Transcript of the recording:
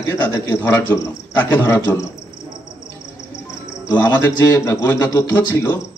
তাদেরকে ধরার জন্য, তাকে ধরার জন্য। তো আমাদের যে গোয়েন্দা তথ্য ছিল,